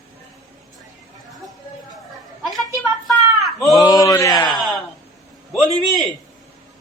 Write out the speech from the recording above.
Ganpati Bappa Morya. बोल इवी.